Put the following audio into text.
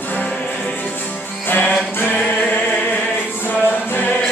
And makes the